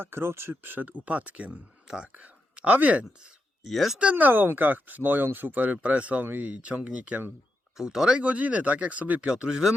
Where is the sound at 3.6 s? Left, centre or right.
Centre.